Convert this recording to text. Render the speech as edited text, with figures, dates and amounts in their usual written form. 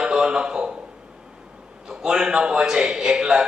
નફો, તો કુલ નફો છે 1 લાખ.